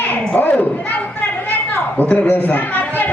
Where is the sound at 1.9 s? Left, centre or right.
Left.